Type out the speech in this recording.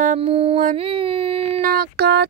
أنك